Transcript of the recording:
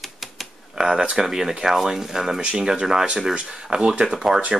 That's going to be in the cowling, and the machine guns are nice. And I've looked at the parts here.